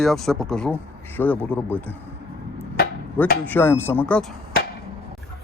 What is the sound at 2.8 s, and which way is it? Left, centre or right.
Chopping, left.